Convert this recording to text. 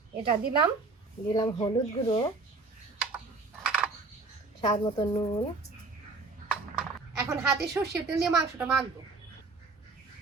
এটা দিলাম, দিলাম হলুদ গুঁড়ো, স্বাদ মতো নুন। এখন হাতে সর্ষের তেল দিয়ে মাংসটা মাখবো।